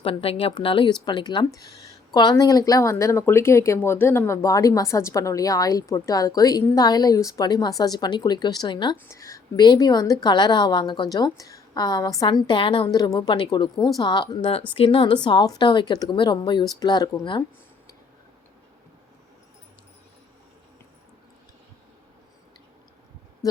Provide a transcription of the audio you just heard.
பண்ணுறீங்க அப்படின்னாலும் யூஸ் பண்ணிக்கலாம். குழந்தைங்களுக்குலாம் வந்து நம்ம குளிக்க வைக்கும் போது நம்ம பாடி மசாஜ் பண்ணுவோம் இல்லையா, ஆயில் போட்டு, அதுக்கு வந்து இந்த ஆயிலை யூஸ் பண்ணி மசாஜ் பண்ணி குளிக்க வச்சிட்டிங்கன்னா பேபி வந்து கலர் ஆவாங்க. கொஞ்சம் சன் டேனை வந்து ரிமூவ் பண்ணி கொடுக்கும். இந்த ஸ்கின்னை வந்து சாஃப்டாக வைக்கிறதுக்குமே ரொம்ப யூஸ்ஃபுல்லாக இருக்குங்க. இது.